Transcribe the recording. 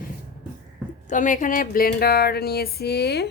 তো আমি এখানে ব্লেন্ডার নিয়েছি।